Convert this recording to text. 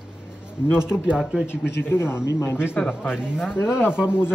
Il nostro piatto è 500 grammi, ma questa è la farina. Quella è la famosa.